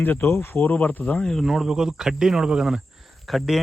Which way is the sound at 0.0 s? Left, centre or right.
Left.